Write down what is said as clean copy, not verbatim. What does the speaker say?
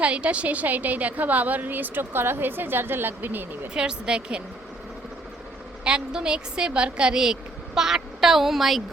শাড়িটা সেই শাড়িটাই দেখাবো, আবার রিস্টক করা হয়েছে, যার যা লাগবে নিয়ে নেবেন। ফার্স্ট দেখেন একদম এক্সে বার্কার এক পাটটা, ও মাই।